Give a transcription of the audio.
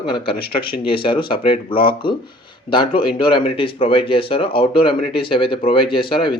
మనకు కన్స్ట్రక్షన్ చేశారు. Separate black, దాంట్లో indoor amenities provide చేశారు. అవుట్డోర్ అమ్యూనిటీస్ ఏవైతే ప్రొవైడ్ చేశారో అవి.